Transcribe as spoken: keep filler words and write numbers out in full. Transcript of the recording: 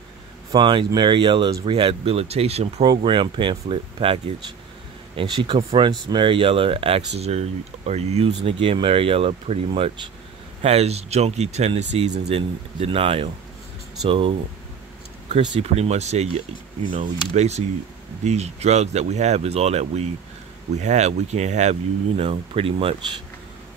Finds Mariella's rehabilitation program pamphlet package, and she confronts Mariella, asks her, are you using again? Mariella pretty much has junkie tendencies and is in denial. So Christy pretty much said, you, you know, you basically, these drugs that we have is all that we, we have. We can't have you, you know, pretty much.